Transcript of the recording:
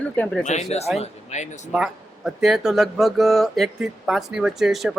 કેટલું ટેમ્પરેચર છે? અત્યારે તો લગભગ 1થી 5ની વચ્ચે હશે.